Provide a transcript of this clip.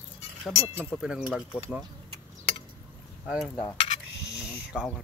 Sabot ng po pinang lagpot, no? Ano da? Kaon.